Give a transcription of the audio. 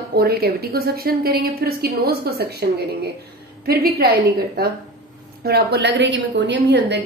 Oral cavity को suction करेंगे, फिर उसकी नोज को सक्शन करेंगे, फिर भी क्राई नहीं करता और आपको लग रहा है कि मेकोनियम ही अंदर।